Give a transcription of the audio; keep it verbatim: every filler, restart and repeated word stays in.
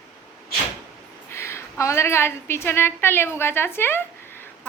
আমাদের গাছ পিছনে একটা লেবু গাছ আছে।